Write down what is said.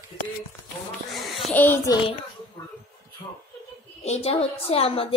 এই যে এটা হচ্ছে আমাদের।